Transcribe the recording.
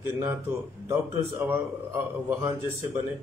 कि ना तो डॉक्टर्स वहाँ जैसे बने।